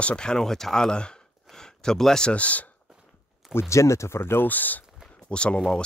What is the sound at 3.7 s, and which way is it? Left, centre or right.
Speech, left.